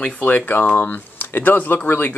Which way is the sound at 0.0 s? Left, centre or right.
Left.